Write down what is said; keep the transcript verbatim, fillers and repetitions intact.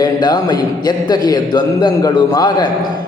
வேண்டாமையும் எத்தகைய துவந்தங்களுமாக.